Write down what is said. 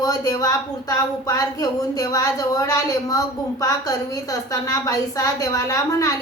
व देवापुरता उपहार घेऊन देवाजवळ आले. मग गुंफा करवीत असताना बाईसा देवाला म्हणाली.